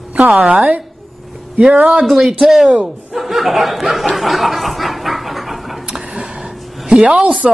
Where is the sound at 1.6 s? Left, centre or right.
Right.